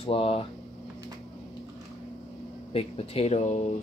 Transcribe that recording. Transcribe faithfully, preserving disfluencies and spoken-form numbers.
Slaw, baked potatoes.